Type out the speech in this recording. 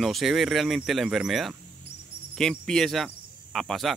No se ve realmente la enfermedad. ¿Qué empieza a pasar?